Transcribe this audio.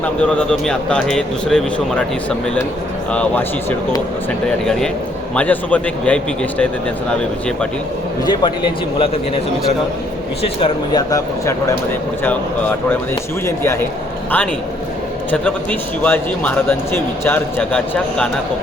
नामदेवराव जाधव. मी आता आहे दुसरे विश्व मराठी संमेलन वाशी सिडको सेंटर या ठिकाणी आहे. माझ्यासोबत एक VIP guest आहे, तर त्यांचं नाव आहे विजय पाटील. विजय पाटील यांची मुलाखत घेण्याचं मित्रांनो विशेष कारण म्हणजे आता पुढच्या आठवड्यामध्ये शिवजयंती आहे आणि छत्रपती शिवाजी महाराजांचे विचार जगाच्या कानाकोपऱ्यात.